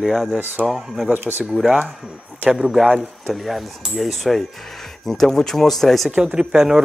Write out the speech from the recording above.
Ligado? É só um negócio pra segurar, quebra o galho, tá ligado? E é isso aí. Então vou te mostrar, esse aqui é o tripé normal.